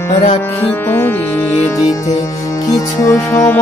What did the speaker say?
রাখি পরিয়ে দিতে কিছু সময়।